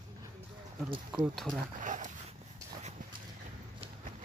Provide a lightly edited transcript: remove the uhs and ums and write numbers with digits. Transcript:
रुको थोड़ा।